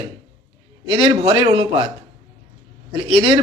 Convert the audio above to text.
এদের ভরের অনুপাত, তাহলে এদের।